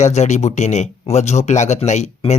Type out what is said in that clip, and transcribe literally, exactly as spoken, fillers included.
जडीबुटीने व झोप लागत नाही.